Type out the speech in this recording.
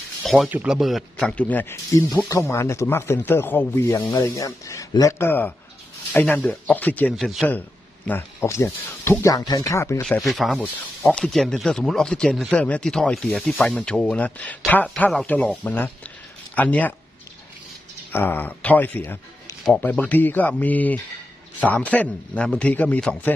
คอยจุดระเบิดสั่งจุดไง input เข้ามาเนี่ยส่วนมากเซ็นเซอร์ข้อเหวี่ยงอะไรเงี้ยและก็ ไอ้นั่นด้วยออกซิเจนเซนเซอร์นะออกซิเจนทุกอย่างแทนค่าเป็นกระแสไฟฟ้าหมดออกซิเจนเซนเซอร์สมมติออกซิเจนเซนเซอร์เนี่ยที่ท่อไอเสียที่ไฟมันโชว์นะถ้าเราจะหลอกมันนะ อันเนี้ย ท่อไอเสีย ออกไปบางทีก็มี3เส้นนะบางทีก็มี2เส้น